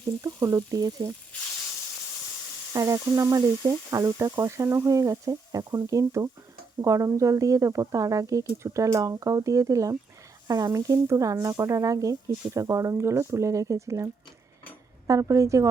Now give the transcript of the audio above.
কিন্তু হলুদ দিয়েছি। আর এখন আমার এই যে আলুটা কষানো হয়ে গেছে, এখন কিন্তু গরম জল দিয়ে দেবো। তার আগে কিছুটা লঙ্কাও দিয়ে দিলাম। আর আমি কিন্তু রান্না করার আগে কিছুটা গরম জলও তুলে রেখেছিলাম। তারপরে এই যে।